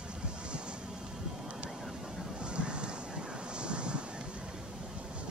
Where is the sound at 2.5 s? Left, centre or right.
Right.